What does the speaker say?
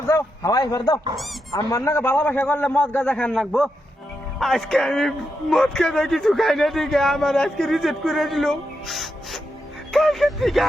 দাও, হাওয়াই ফের দাও। আমার নাকি ভালোবাসা করলে মদ গাঁজা খান লাগবো। আজকে আমি মদ খেতে কিছু খাই না, ঠিক আমার আজকে রিজেক্ট করে দিল। কালকে থেকে।